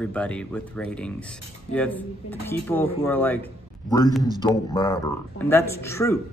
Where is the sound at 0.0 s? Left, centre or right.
Centre.